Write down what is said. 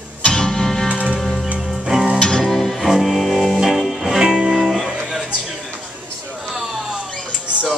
I got a tune actually, sorry. So.